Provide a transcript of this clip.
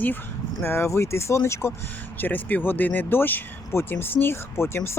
Вийти сонечко, через півгодини дощ, потім сніг, потім.